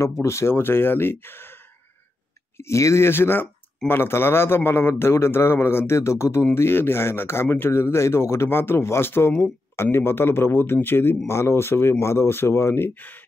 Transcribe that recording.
ఉన్నప్పుడు సేవ చేయాలి. ఏది చేసినా మన తలరాత మన దేవుడు ఎంత మనకు అంతే దక్కుతుంది అని ఆయన కామెంట్ చేయడం జరిగింది. అయితే ఒకటి మాత్రం వాస్తవము, అన్ని మతాలు ప్రబోధించేది మానవ సేవే మాధవ సేవ అని.